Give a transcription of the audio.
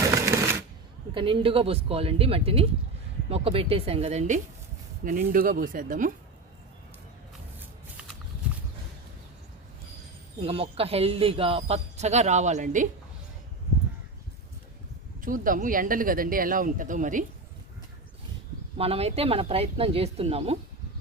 ఇంకా నిండుగా పోసుకోవాలండి మట్టిని. మొక్క పెట్టేసాం కదండి, ఇంకా నిండుగా పోసేద్దాము. ఇంకా మొక్క హెల్దీగా పచ్చగా రావాలండి. చూద్దాము, ఎండలు కదండి ఎలా ఉంటుందో మరి. మనమైతే మన ప్రయత్నం చేస్తున్నాము.